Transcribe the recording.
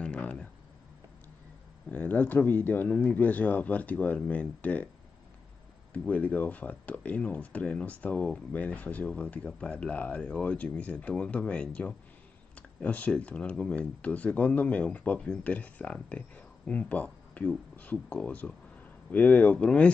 Canale. L'altro video non mi piaceva particolarmente di quelli che avevo fatto e inoltre non stavo bene, facevo fatica a parlare. Oggi mi sento molto meglio e ho scelto un argomento secondo me un po' più interessante, un po' più succoso. Vi avevo promesso